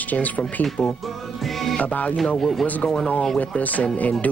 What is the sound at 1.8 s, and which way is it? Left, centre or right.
Speech, left.